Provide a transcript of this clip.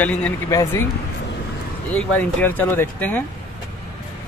Engine की badging. एक बार interior चलो देखते हैं।